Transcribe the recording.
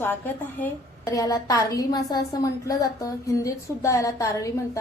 स्वागत आहे. तर याला तारली मासा असं म्हटलं जातं, हिंदीत सुद्धा याला तारली म्हणतात.